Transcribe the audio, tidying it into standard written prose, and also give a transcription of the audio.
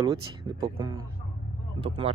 După cum.